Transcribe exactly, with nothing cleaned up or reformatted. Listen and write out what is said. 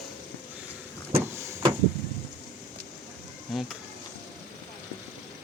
Оп.